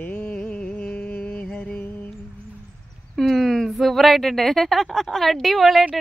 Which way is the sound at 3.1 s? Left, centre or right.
Centre.